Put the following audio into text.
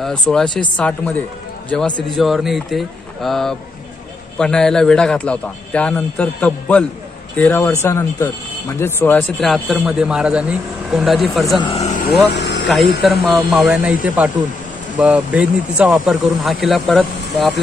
1660मध्ये जेव्हा सिद्धी जौहरने इथे पन्हाळ्याला वेढा घातला होता, त्यानंतर तब्बल 13 वर्षानंतर म्हणजे 1673मध्ये महाराजांनी कोंडाजी फर्जंद व काही इतर मावळ्यांना इथे पाठवून भेदनीतीचा वापर करून हा किल्ला परत आपल्या.